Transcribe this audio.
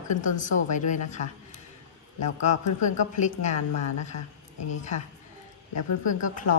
ขึ้นต้นโซ่ไว้ด้วยนะคะ แล้วก็เพื่อนๆก็พลิกงานมานะคะ อย่างนี้ค่ะ แล้วเพื่อนๆก็คล้อง